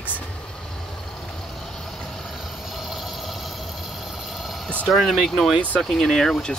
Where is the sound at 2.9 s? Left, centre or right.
Centre.